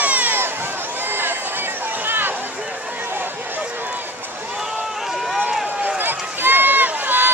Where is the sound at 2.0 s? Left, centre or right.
Right.